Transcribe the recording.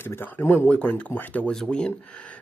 تبدا. المهم هو يكون عندك محتوى زوين.